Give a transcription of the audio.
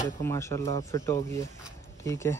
देखो माशाल्लाह फिट हो गई है, ठीक है।